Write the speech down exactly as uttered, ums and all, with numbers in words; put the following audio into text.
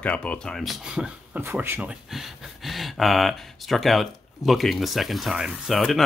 Out both times, unfortunately. Uh, struck out looking the second time. So I did not.